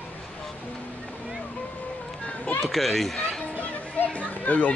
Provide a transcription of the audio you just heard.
Hoppakee. Hebben we al.